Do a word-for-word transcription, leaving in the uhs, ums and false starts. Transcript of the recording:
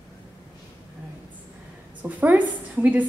All right. So first, we